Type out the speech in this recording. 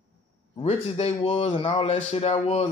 Rich as they was and all that shit I was.